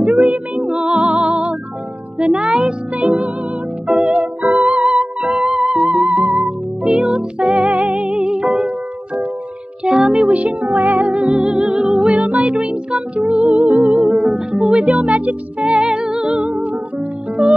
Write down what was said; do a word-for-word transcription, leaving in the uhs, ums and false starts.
Dreaming of the nice things you'll say. Tell me, wishing well, will my dreams come true with your magic spell?